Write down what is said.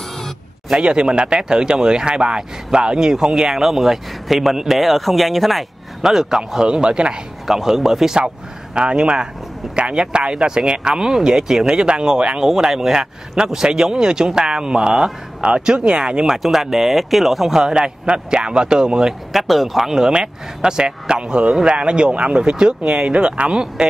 Nãy giờ thì mình đã test thử cho mọi người hai bài và ở nhiều không gian đó mọi người. Thì mình để ở không gian như thế này, nó được cộng hưởng bởi cái này, cộng hưởng bởi phía sau. Nhưng mà cảm giác tai chúng ta sẽ nghe ấm dễ chịu nếu chúng ta ngồi ăn uống ở đây mọi người ha. Nó cũng sẽ giống như chúng ta mở ở trước nhà, nhưng mà chúng ta để cái lỗ thông hơi ở đây, nó chạm vào tường mọi người, cách tường khoảng nửa mét, nó sẽ cộng hưởng ra, nó dồn âm được phía trước, nghe rất là ấm êm.